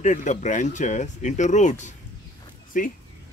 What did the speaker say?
The branches into roots. See?